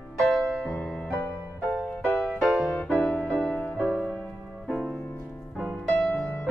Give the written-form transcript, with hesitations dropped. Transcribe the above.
(no speech)